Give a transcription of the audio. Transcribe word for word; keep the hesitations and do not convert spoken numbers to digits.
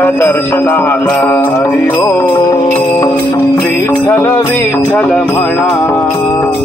दर्शनाला. हरि ओम विठ्ठल विठ्ठल म्हणा.